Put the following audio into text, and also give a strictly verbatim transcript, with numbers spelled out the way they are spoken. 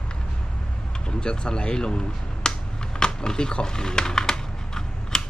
ผมจะสไลด์ลง ลงที่ขอบนี้เลยนะครับ